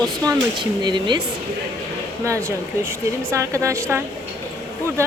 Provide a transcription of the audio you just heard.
Osmanlı çimlerimiz, mercan köşklerimiz arkadaşlar. Burada.